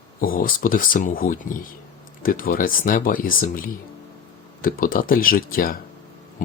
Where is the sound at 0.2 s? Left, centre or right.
Left.